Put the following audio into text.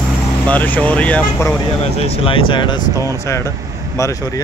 बारिश हो रही है, ऊपर हो रही है, वैसे शिलाई साइड, सतौन साइड बारिश हो रही है।